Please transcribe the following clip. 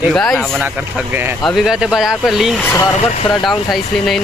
Guys बना कर थक गए हैं। अभी गए थे बाजार पर, लिंक सर्वर थोड़ा डाउन था इसलिए नहीं।